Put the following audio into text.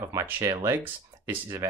Of my chair legs. This is about